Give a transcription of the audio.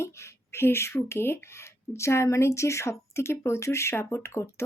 ফেসবুকে যা মানে যে সবথেকে প্রচুর সাপোর্ট করতো।